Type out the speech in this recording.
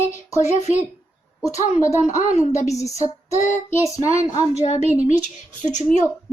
Koca fil utanmadan anında bizi sattı. Yes man amca, benim hiç suçum yok.